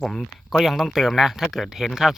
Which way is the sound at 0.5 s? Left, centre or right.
Centre.